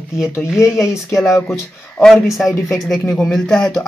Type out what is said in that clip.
है। तो ये या इसके अलावा कुछ और भी साइड इफेक्ट्स देखने को मिलता है तो।